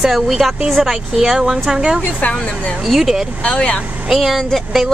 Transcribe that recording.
So we got these at IKEA a long time ago. Who found them though? You did. Oh yeah. And they look